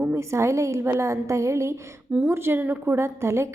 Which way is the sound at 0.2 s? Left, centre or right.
Right.